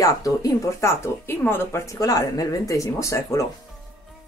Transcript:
Piatto importato in modo particolare nel XX secolo.